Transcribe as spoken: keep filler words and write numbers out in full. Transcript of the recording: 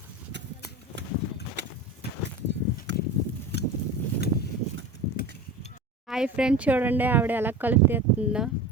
Hi friends, చూడండి ఆవిడ ఎలా కలుపు తీస్తుందో.